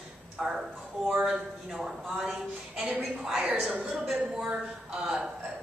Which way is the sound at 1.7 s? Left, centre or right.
Centre.